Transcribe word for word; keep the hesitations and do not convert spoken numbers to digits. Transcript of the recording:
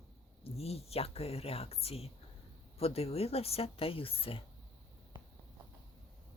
Ніякої реакції. Подивилася та й усе.